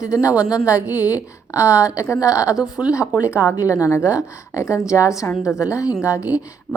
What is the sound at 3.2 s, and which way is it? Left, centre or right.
Speech, left.